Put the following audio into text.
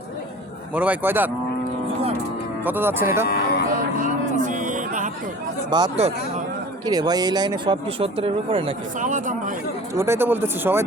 বড় ভাই, কয় দাঁত? কত যাচ্ছেন এটা? 72। কি রে ভাই, এই লাইনে সব কি 70-এর উপরে নাকি? ওটাই তো বলতেছি সবাই।